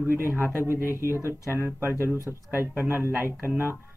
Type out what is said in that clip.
Video यहाँ तक भी देखी हो तो चैनल पर जरूर सब्सक्राइब करना, लाइक करना।